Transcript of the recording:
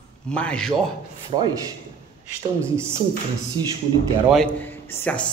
Major Frois. Estamos em São Francisco, Niterói. Se